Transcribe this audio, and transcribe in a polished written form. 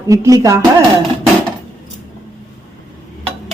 இட்லிக்காக.